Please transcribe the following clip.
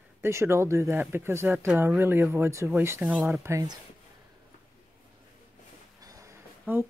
They should all do that because that really avoids wasting a lot of paint.